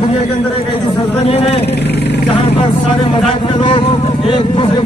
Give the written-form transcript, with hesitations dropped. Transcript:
दुनिया के अंदर एक ऐसी सरजमीन है जहाँ पर सारे मज़ाहिब के लोग एक दूसरे।